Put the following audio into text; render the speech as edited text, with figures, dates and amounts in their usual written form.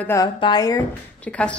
The buyer to customer.